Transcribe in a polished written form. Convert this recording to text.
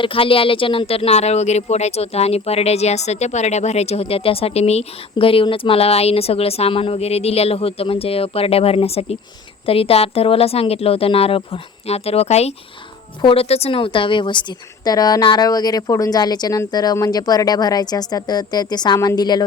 तर खाली आल्याच्या नंतर नारळ वगैरे फोडायचं होतं आणि परड्या ज्या असतात त्या परड्या भरायच्या होत्या. त्यासाठी मी घरी येऊनच मला आईनं सगळं सामान वगैरे दिलेलं होतं, म्हणजे परड्या भरण्यासाठी. तर इथं अथर्वला सांगितलं होतं नारळ फोड. अथर्व काही फोडतच नव्हता व्यवस्थित. तर नारळ वगैरे फोडून झाल्याच्या नंतर म्हणजे परड्या भरायच्या असतात, तर ते सामान दिलेलं.